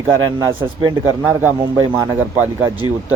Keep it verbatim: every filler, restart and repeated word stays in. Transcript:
अधिकाऱ्यांना सस्पेंड करणार का मुंबई महानगरपालिका? जी उत्तर.